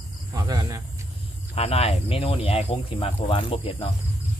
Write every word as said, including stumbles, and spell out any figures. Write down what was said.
หอมใช่กันนะ พาหน่อยเมนูนี่ไอ้คงสิมาโควานบ่เผ็ดเนาะ